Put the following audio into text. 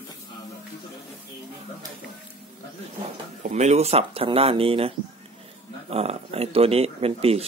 ผมไม่รู้ศัพท์ทางด้านนี้นะ ไอตัวนี้เป็นปีก